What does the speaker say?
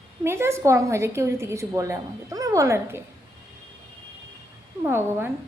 মেজাজ গরম হয়ে যায় কেউ যদি কিছু বলে আমাকে। তুমি বলার কে? ভগবান।